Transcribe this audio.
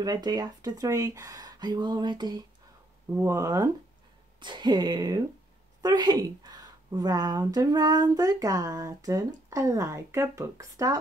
Ready after three? Are you all ready? 1, 2, 3. Round and round the garden, like a book start.